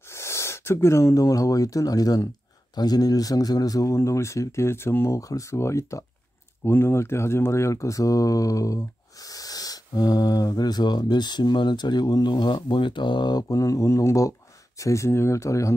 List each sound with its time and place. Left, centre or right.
0.1 s speech: left
6.6 s speech: left